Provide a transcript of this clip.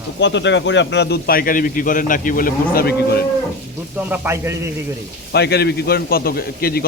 তো কত টাকা করে আপনারা দুধ পাইকারি বিক্রি করেন নাকি বলে খুচরা বিক্রি করেন? দুধ তো আমরা পাইকারি বিক্রি করি। পাইকারি বিক্রি করেন কত কেজি?